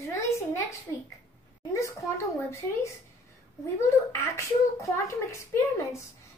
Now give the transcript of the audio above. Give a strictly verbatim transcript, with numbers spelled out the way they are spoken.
Is releasing next week. In this quantum web series, we will do actual quantum experiments.